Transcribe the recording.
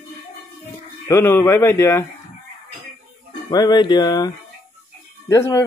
ধনু, bye bye দিয়া। Bye bye দিয়া। দিয়াচোন বাই।